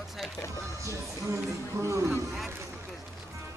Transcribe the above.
Type of come active business.